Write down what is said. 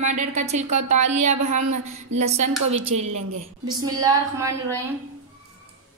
टमाटर का छिलका उतार लिया, अब हम लहसुन को भी छील लेंगे। बिस्मिल्लाहिर्रहमानिर्रहीम।